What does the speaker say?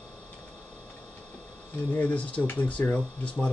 And here this is still Plink Serial, just modified.